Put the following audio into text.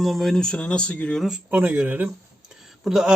Menüsüne nasıl giriyoruz onu görelim. Burada.